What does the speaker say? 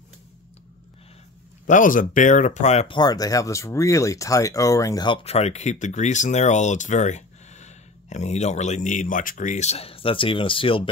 That was a bear to pry apart. They have this really tight O-ring to help try to keep the grease in there, although it's very, I mean, you don't really need much grease. That's even a sealed